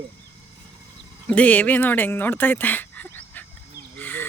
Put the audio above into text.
ದೇವಿ ನೋಡಿ ಹೆಂಗ್ ನೋಡ್ತೈತೆ.